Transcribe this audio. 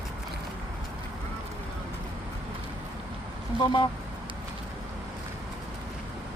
순범아.